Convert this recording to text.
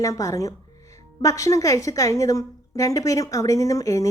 പറഞ്ഞു. ഭക്ഷണം കഴിച്ചു കഴിഞ്ഞതും രണ്ടുപേരും അവിടെ നിന്നും എഴുന്നേറ്റു.